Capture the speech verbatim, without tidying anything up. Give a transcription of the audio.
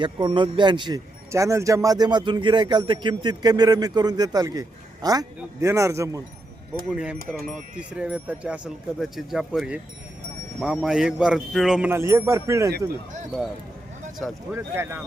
एकोणनव्वद ब्याऐंशी. चॅनलच्या माध्यमातून गिरायकाल तर किमतीत कमी रमी करून देताल की? हा, देणार जमून. बघून घ्या मित्रांनो, तिसऱ्या वेताचे असेल कदाचित जापर हे. मामा एक बार पिळो म्हणाल, एक बार पिळे तुम्ही. बर, चालतं.